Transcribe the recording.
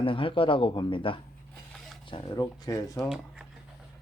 가능할 거라고 봅니다. 자, 이렇게 해서.